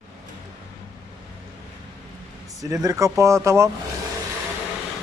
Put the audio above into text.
Silindir kapağı tamam.